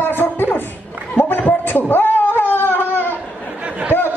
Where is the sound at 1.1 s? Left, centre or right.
Left.